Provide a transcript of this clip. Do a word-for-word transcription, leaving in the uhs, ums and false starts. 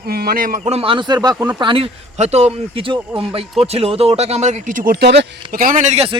মানে কোনো মানুষের বা কোনো প্রাণীর হয়তো উম, কিছু উম, করছিল, তো ওটাকে আমাদেরকে কিছু করতে হবে। তো কেমন এদিকে আসো।